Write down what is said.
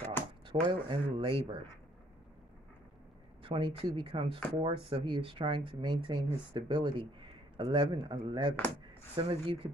Off. Toil and labor. 22 becomes 4, so he is trying to maintain his stability. 11, 11. Some of you could